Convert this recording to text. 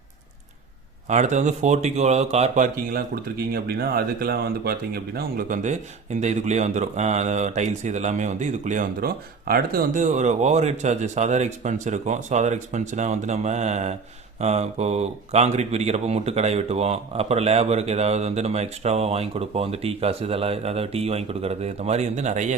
அடுத்து வந்து portico, car பார்க்கிங்லாம் கொடுத்துருக்கீங்க அப்படின்னா அதுக்கெல்லாம் வந்து பார்த்தீங்க அப்படின்னா உங்களுக்கு வந்து இந்த இதுக்குள்ளேயே வந்துடும். டைல்ஸ் இதெல்லாமே வந்து இதுக்குள்ளேயே வந்துடும். அடுத்து வந்து ஒரு over head charges, other expense இருக்கும். ஸோ அதர் எக்ஸ்பென்ஸ்னால் வந்து நம்ம இப்போது காங்கிரீட் பிரிக்கிறப்போ முட்டுக்கடை வெட்டுவோம். அப்புறம் லேபருக்கு ஏதாவது வந்து நம்ம எக்ஸ்ட்ராவாக வாங்கி கொடுப்போம். வந்து டீ காசு இதெல்லாம், அதாவது டீ வாங்கி கொடுக்குறது, இந்த மாதிரி வந்து நிறைய.